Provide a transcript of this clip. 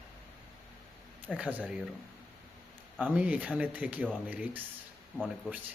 1000 euro. আমি এখানে থেকেও আমি রিস্ক মনে করছি।